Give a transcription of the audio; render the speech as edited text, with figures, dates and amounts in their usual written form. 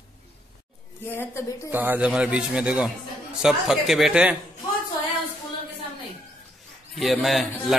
तो आज हमारे बीच में देखो सब थक के बैठे हैं। ये मैं।